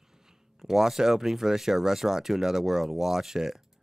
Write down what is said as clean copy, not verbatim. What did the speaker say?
Watch the opening for the show, Restaurant to Another World. Watch it.